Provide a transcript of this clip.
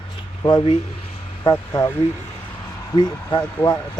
Vibhavataṃ